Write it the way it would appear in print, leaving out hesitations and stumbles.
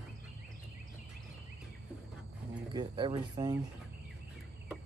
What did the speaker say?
And you get everything.